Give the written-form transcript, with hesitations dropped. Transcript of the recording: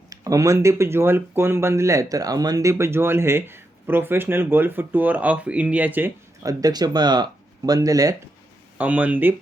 अमनदीप जोहल कोण बनलेले आहेत? तर अमनदीप जोहल हे professional golf tour of इंडियाचे अध्यक्ष बनलेले आहेत अमनदीप.